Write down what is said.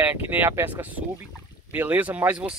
Que nem a pesca sub, beleza? Mas você